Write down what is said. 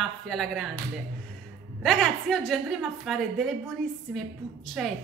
Alla grande. Ragazzi, oggi andremo a fare delle buonissime puccette.